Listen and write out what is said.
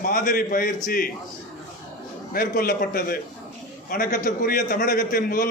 மாதிரி பயிற்சி மேற்கொள்ளப்பட்டது. வணக்கத்திற்குரிய தமிழகத்தின் முதல்.